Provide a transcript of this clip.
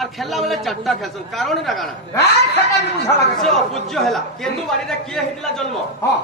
ଆର୍ ଖେଲଲା ବେଲେ ଚାରଟା ଖେଲସନ୍, କାରଣ ଏଟା କାଣା? ସେଟା ବି ବୁଝା ଲାଗେ। ସେ ଅପୂଜ୍ୟ ହେଲା। କେନ୍ଦୁବାଡ଼ିରେ କିଏ ହେଇଥିଲା ଜନ୍ମ? ହଁ।